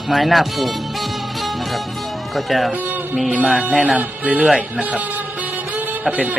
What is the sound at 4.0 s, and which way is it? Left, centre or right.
Speech, right.